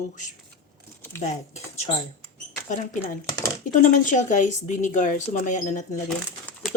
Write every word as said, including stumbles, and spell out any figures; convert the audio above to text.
Bag. Char. Parang pinaan. Ito naman siya, guys, vinegar. So mamaya na natin lagyan. Ito.